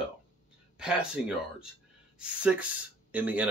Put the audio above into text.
Passing yards, 6th in the